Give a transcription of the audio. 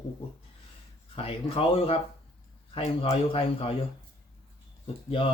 ไข่ของเขาอยู่ครับ ไข่ของเขาอยู่ไข่ของเขาอยู่ สุดยอด